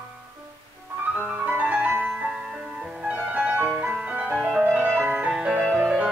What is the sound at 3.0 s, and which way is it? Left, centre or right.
Music, centre.